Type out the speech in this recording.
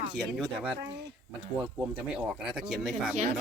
เขียนอยู่แต่ว่า มันกลัวมันจะไม่ออกนะ ถ้าเขียนในฝ่ามือเนาะ